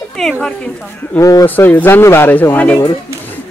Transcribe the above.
त्यहीँ फर्किन्छ। हो, सही हो, जान्नु भएको रहेछ उहाँले बरु।